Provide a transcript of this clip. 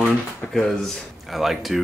Because I like to.